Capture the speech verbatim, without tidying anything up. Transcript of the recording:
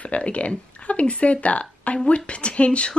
For it again. Having said that, I would potentially